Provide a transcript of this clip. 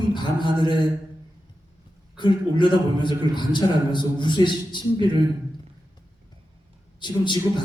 밤 하늘에 그걸 올려다보면서 그걸 관찰하면서 우주의 신비를 지금 지구.